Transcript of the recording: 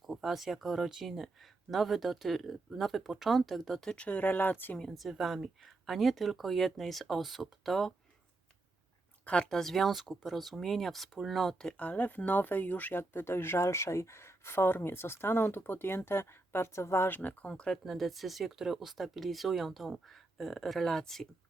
Was jako rodziny. Nowy początek dotyczy relacji między wami, a nie tylko jednej z osób. To karta związku, porozumienia, wspólnoty, ale w nowej, już jakby dojrzalszej formie. Zostaną tu podjęte bardzo ważne, konkretne decyzje, które ustabilizują tą relację.